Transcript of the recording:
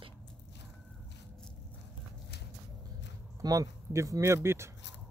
Come on, give me a bit.